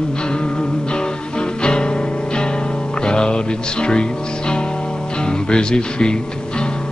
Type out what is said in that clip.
Crowded streets, busy feet.